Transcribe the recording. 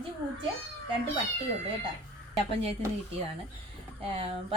5 പൂച്ച 2 പട്ടിയുണ്ട് കേട്ടോ. പഞ്ചായത്തിൽ നിന്ന് കിട്ടിയതാണ്.